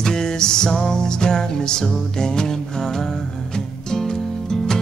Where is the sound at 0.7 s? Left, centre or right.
Centre.